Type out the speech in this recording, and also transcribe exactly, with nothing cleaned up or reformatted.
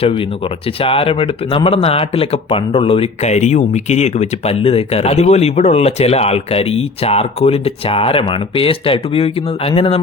സ്റ്റവിന്ന് കുറച്ച് ചാരമെടുത്ത്, നമ്മുടെ നാട്ടിലൊക്കെ പണ്ടുള്ള ഒരു കരിയും ഉമിക്കരിയൊക്കെ വെച്ച് പല്ല് തേക്കാറ്, അതുപോലെ ഇവിടെ ഉള്ള ചില ആൾക്കാർ ഈ ചാർക്കോലിന്റെ ചാരമാണ് പേസ്റ്റ് ആയിട്ട് ഉപയോഗിക്കുന്നത്. അങ്ങനെ.